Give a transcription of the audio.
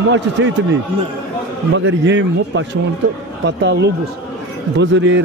ما چھُ ژےٚ تہٕ مے۔ مگر ییٚمۍ وۄنۍ پَشون تہٕ پَتہ لوٚگُس۔ بہٕ۔